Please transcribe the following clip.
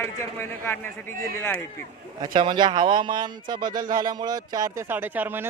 4.5 महिने काढण्यासाठी गेलेलं आहे पीक. अच्छा, म्हणजे हवामानचा बदल झाल्यामुळं 4 ते 4.5 महिने.